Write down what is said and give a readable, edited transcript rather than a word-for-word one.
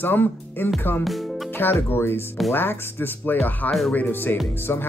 Some income categories, blacks display a higher rate of savings. Some